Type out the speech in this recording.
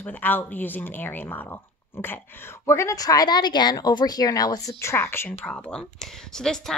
Without using an area model. Okay, we're going to try that again over here now with subtraction problem. So this time